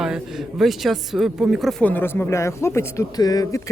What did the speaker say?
Весь час по мікрофону розмовляє хлопець. Тут.